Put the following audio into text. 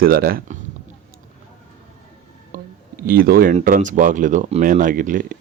ಇದ್ದಾರೆ. ಇದು entrance ಬಾಗಿಲಿದು main ಆಗಿರಲಿ.